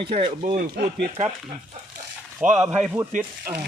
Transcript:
ไม่ใช่พูดผิดครับ ขออภัยพูดผิด